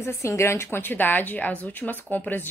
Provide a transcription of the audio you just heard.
Assim, em grande quantidade, as últimas compras.